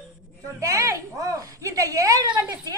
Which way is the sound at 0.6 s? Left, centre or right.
Right.